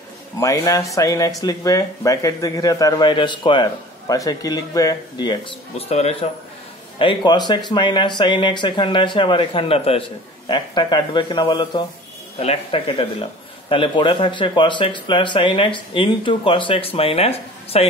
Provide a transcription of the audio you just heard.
Minus sine x লিখবে, bracket দিয়ে ঘিরে তার বাইরে স্কোয়ার, পাশে কি লিখবে? ডিএক্স। বুঝতে পেরেছ? এই cos x minus sine x এখানটা আছে, আবার এখানটাতে আছে, একটা কাটবে কিনা বলো তো? তাহলে একটা কেটে দিলাম, তাহলে পড়ে থাকছে cos x plus sine x into cos x minus sine।